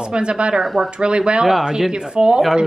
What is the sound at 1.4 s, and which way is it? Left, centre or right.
Speech, centre.